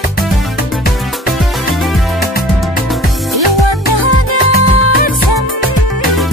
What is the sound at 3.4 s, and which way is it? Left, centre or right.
Music, right.